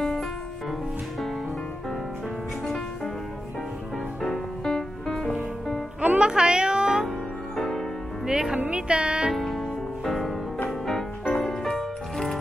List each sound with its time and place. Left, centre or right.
0.0 s music: centre
2.6 s music: centre
4.2 s music: centre
5.9 s music: right
7.5 s music: centre
8.3 s music: centre
8.6 s music: right
9.4 s music: centre